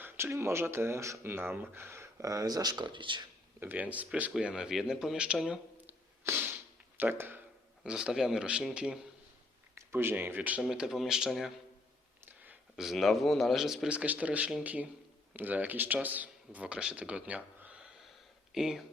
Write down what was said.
Czyli może też nam zaszkodzić. Więc spryskujemy w jednym pomieszczeniu. Tak, zostawiamy roślinki. Później wietrzymy te pomieszczenie. Znowu należy spryskać te roślinki za jakiś czas, w okresie tygodnia. I